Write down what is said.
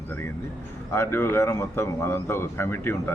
జరిగింది. ఆర్డీఓ గారు మొత్తం అదంతా ఒక కమిటీ ఉంటుంది.